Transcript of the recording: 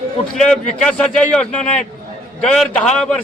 कुठल्या विकासाच्या योजना नाहीत. दर 10 वर्ष.